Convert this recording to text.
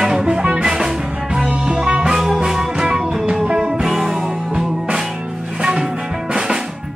(no speech)